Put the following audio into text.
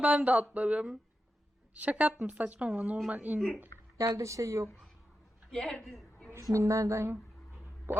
Ben de atlarım. Şaka yaptım, saçma ama normal in. Yerde şey yok. Yerde Minderden yok. Bu